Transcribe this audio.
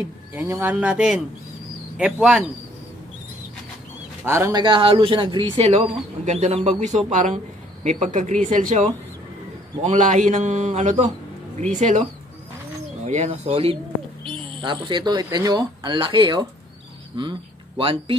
Yan yung ano natin. F1. Parang naghahalo siya ng grisel, oh. Ang ganda ng bagwis, oh. Parang may pagka-grisel siya, oh. Mukhang lahi ng ano to, grisel, oh. Oh, yan, oh, solid. Tapos ito, ito nyo, oh. Ang laki, oh. One piece.